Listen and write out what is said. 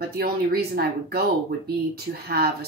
But the only reason I would go would be to have a